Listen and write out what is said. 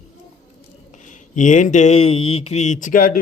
ఏంటి ఈ ఇచ్చికార్డు?